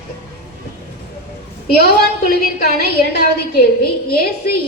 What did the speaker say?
யோவான் குழுவிற்கான இரண்டாவது கேள்வி, இயேசு.